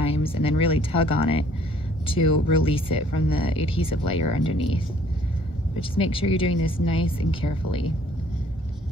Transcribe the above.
And then really tug on it to release it from the adhesive layer underneath. But just make sure you're doing this nice and carefully.